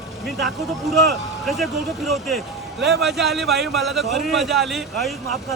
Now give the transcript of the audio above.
मी दाखवतो पुरं कसे गोल गोल फिरवते. लय मजा आली भाई, मला तर खूप मजा आली. काही माफ करा.